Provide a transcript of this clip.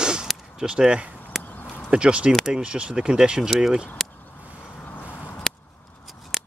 Just adjusting things just for the conditions really.